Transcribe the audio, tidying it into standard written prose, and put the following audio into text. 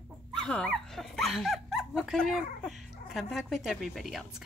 Huh. Well, come here. Come back with everybody else.